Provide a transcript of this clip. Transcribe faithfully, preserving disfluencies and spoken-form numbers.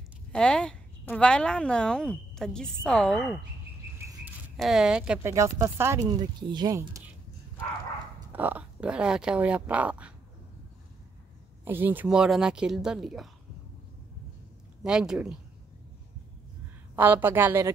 É? Não vai lá não. Tá de sol. É, quer pegar os passarinhos aqui, gente. Ó, agora ela quer olhar pra lá. A gente mora naquele dali, ó. Né, Julie? Fala pra galera.